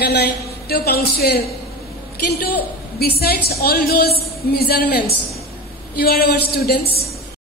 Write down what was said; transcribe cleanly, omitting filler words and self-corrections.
নাই, তেওঁ পাংচুৱেল। কিন্তু besides all those measurements, you are our students.